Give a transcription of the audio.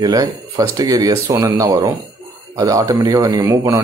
இதில் first gear S1 தான் வரும். அது ஆட்டோமேட்டிக்காக நீங்கள் மூவ் பண்ண.